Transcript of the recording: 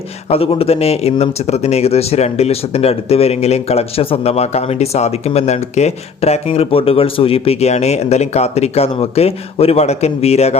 അതുകൊണ്ട് തന്നെ ഇന്നും ചിത്രത്തിന് ഏകദേശം 2 ലക്ഷത്തിന്റെ അടുത്ത് വരെങ്കിലും കളക്ഷൻ സ്വന്തമാക്കാൻ വേണ്ടി സാധിക്കുമെന്നൊക്കെ ട്രാക്കിംഗ് റിപ്പോർട്ടുകൾ സൂചിപ്പിക്കുകയാണ്. എന്തായാലും കാത്തിരിക്കാം നമുക്ക്. ഒരു വടക്കൻ വീരഗാഥ.